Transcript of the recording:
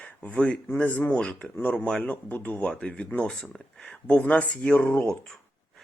Ви не зможете нормально будувати відносини, бо в нас є рот.